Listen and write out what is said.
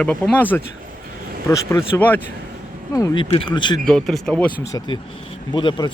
Треба помазати, прошприцювати, ну і підключити до 380, і буде працювати.